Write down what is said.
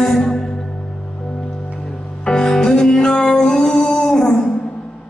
But no.